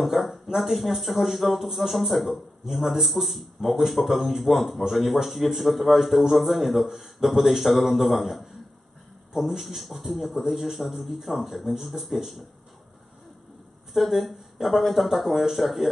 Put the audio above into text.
Warunkach, natychmiast przechodzisz do lotu wznoszącego. Nie ma dyskusji. Mogłeś popełnić błąd, może niewłaściwie przygotowałeś to urządzenie do podejścia do lądowania. Pomyślisz o tym, jak podejdziesz na drugi krąg, jak będziesz bezpieczny. Wtedy, ja pamiętam taką jeszcze, jak